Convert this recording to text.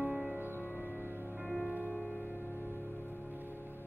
(no speech)